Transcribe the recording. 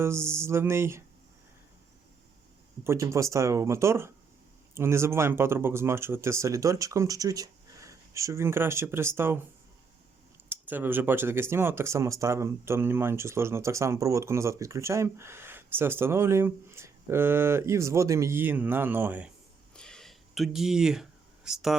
Зливний. Потім поставив мотор. Не забуваємо патрубок змащувати солідольчиком чуть-чуть, щоб він краще пристав. Це ви вже бачите, як я знімав, так само ставимо, там немає нічого сложного. Так само проводку назад підключаємо, все встановлюємо і взводимо її на ноги. Тоді ставимо.